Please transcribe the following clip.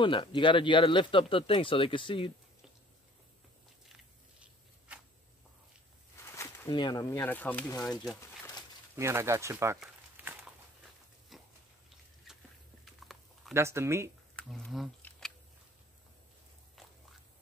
That? You gotta lift up the thing so they can see you. Miana, come behind you. Miana got your back. That's the meat? Mm-hmm.